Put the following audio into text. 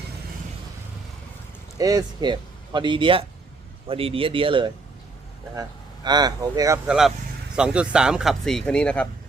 Escape พอดีเดีย พอดีเดียเดียเลย นะฮะ โอเคครับสำหรับ 2.3 ขับ 4 คันนี้นะครับ